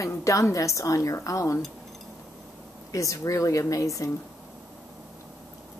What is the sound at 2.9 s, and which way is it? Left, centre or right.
A woman's voice, left.